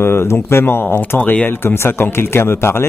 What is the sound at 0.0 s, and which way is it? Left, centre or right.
Speech, left.